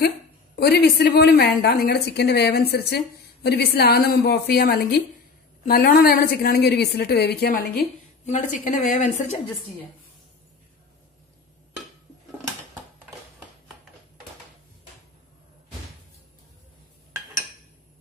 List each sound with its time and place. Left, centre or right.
0.6 s a woman's voice: left